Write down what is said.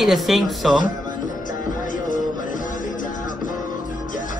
The same song.